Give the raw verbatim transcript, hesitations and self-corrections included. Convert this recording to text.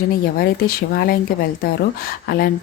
ఎవరైతే శివాలయంకి వెళ్తారో అలాంటి.